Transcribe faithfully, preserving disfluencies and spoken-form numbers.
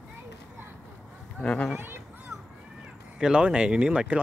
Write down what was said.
Đó. Cái lối này nếu mà cái lối.